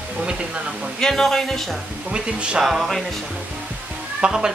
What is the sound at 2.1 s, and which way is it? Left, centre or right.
Speech, centre.